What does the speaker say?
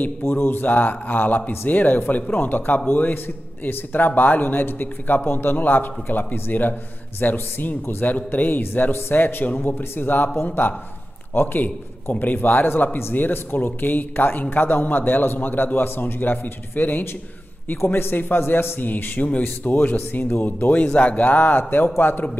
Por usar a lapiseira, eu falei, pronto, acabou esse trabalho, né, de ter que ficar apontando o lápis, porque a lapiseira 05, 03, 07, eu não vou precisar apontar. Ok, comprei várias lapiseiras, coloquei em cada uma delas uma graduação de grafite diferente e comecei a fazer assim, enchi o meu estojo assim do 2H até o 4B.